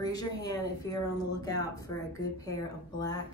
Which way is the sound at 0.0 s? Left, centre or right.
Centre.